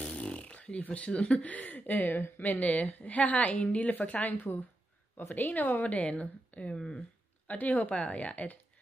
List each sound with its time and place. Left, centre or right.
0.0 s a woman's voice: left